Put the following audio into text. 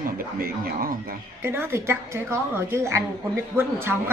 Mà bịt miệng nhỏ không ta? Cái đó thì chắc sẽ có rồi chứ anh con nít quýnh sao không.